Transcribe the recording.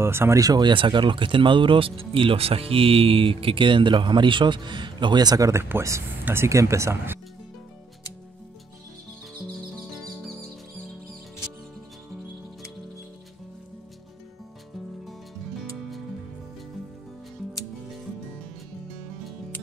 Los amarillos voy a sacar los que estén maduros y los ají que queden de los amarillos los voy a sacar después. Así que empezamos.